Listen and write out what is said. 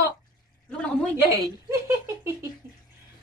Wala, walang amoy. Yay!